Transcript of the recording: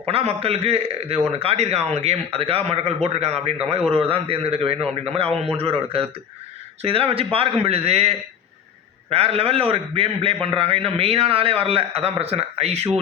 போனால் மக்களுக்கு இது ஒன்று காட்டியிருக்காங்க அவங்க கேம், அதுக்காக மக்கள் போட்டிருக்காங்க அப்படின்ற மாதிரி ஒருவர் தான் தேர்ந்தெடுக்க வேண்டும் அப்படின்ற மாதிரி அவங்க 3 பேரோட கருத்து. ஸோ இதெல்லாம் வச்சு பார்க்கும் பொழுது வேறு லெவலில் ஒரு கேம் ப்ளே பண்ணுறாங்க. இன்னும் மெயினான ஆளே வரல, அதான் பிரச்சனை. ஐஷு,